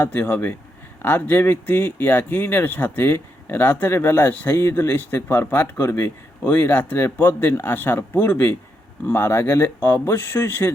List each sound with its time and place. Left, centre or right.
0.0 s speech: left